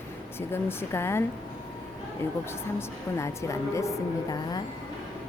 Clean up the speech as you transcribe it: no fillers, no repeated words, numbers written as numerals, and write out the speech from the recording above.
지금 시간 7시 30분 아직 안 됐습니다.